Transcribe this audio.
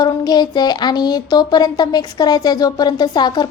करून घ्यायचं आहे आणि तोपर्यंत मिक्स करायचं आहे जोपर्यंत साखर.